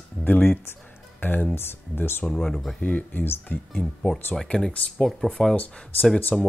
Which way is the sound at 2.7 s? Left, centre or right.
Left.